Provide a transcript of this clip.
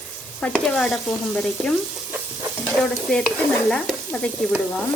பச்சை வாடை போகும் வரைக்கும் இதோட சேர்த்து நல்லா வதக்கி விடுவோம்.